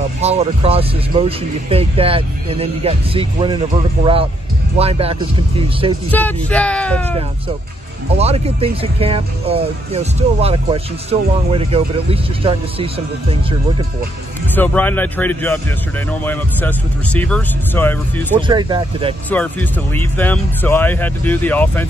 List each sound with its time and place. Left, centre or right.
0.2 s speech: centre
6.1 s speech: centre
8.2 s speech: centre
14.5 s speech: centre
18.5 s speech: centre
19.3 s speech: centre